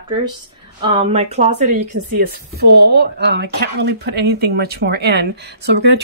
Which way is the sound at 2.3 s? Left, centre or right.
Right.